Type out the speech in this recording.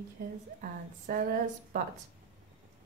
And Sarah's, but.